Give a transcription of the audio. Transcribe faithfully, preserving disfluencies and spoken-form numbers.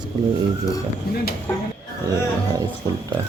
স্কুলের এই যে এটা, হাই স্কুলটা।